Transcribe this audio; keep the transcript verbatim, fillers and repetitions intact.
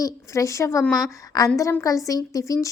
Fresh అవ్వమ్మా, అందరం కలిసి tiffin.